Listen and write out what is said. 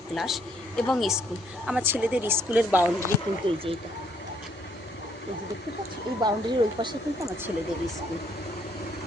Class এবং school. আমার ছেলেদের স্কুলের বাউন্ডারি কিন্তু এই যে এটা, এই যে দেখতে পাচ্ছ, এই বাউন্ডারির ওই পাশে কিন্তু আমার ছেলেদের স্কুল।